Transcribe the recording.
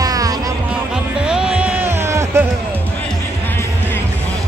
ນຳຫາກັນເດີ.